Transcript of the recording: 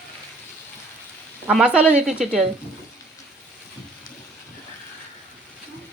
ఆ మసాలా చిట్టి చిట్టి అది.